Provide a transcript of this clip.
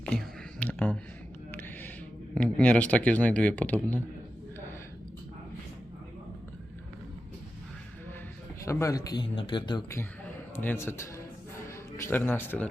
O. Nieraz takie znajduję podobne. Szabelki, inne pierdołki. 914 do